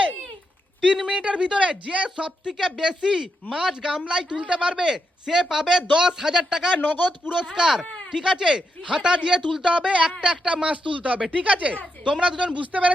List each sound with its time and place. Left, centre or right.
1.2 s speech: right
2.5 s speech: centre
4.4 s speech: right
6.7 s speech: left
7.3 s a woman's voice: centre; by 11.8 s right
12.2 s speech: centre
12.5 s a woman's voice: right